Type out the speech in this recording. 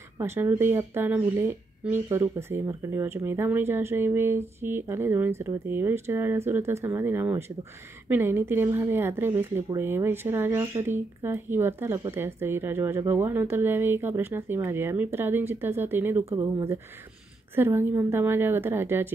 पाषाण हृदयी आपता न भुले मी करू कसे. मार्कंडेय मेधामुनीच्या आश्रयी आले जुळून सर्व ते. वरिष्ठ राजा सुरत समाधी नाम वशतो. विनयनी तिने भावे आदरे बेसले पुढे. वैश्य राजा करी काही वार्तालाप त्या स्थळी. राजवाजा भगवान उत्तर द्यावे एका प्रश्नासी माझे. आम्ही पराधीन चित्ताचा तेने दुःख बहुमज. सर्वांगी ममता माझ्या गत राज्याची.